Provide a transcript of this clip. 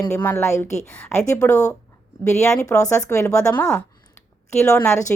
మన లైవ్కి. అయితే ఇప్పుడు బిర్యానీ ప్రాసెస్కి వెళ్ళిపోదామా? కిలోన్నర.